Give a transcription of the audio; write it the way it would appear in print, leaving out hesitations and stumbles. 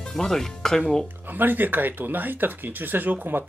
まだ一回も。あまりでかいと泣いた時に駐車場困っ